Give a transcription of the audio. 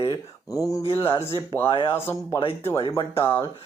மூங்கில் அரிசி பாயாசம் படைத்து வழிபட்டால்.